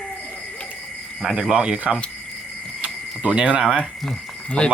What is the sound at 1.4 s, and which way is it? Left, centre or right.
Speech, right.